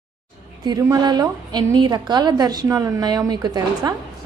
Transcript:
తిరుమలలో ఎన్ని రకాల దర్శనాలు ఉన్నాయో మీకు తెలుసా?